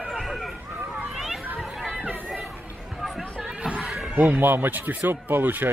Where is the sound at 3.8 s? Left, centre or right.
Centre.